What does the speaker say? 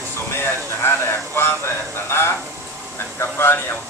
Alisomea shahada ya kwanza ya sanaa katika fani ya.